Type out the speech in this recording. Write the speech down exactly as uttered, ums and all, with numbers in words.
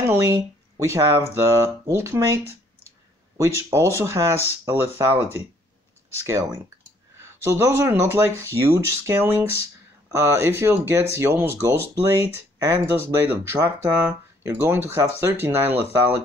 Finally, we have the ultimate, which also has a lethality scaling. So those are not like huge scalings. Uh, if you get Youmuu's Ghostblade and Duskblade of Draktharr, you're going to have thirty-nine lethality.